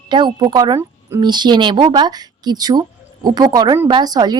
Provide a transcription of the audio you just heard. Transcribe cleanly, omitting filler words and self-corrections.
একটা উপকরণ মিশিয়ে নেব বা কিছু উপকরণ বা সলিড।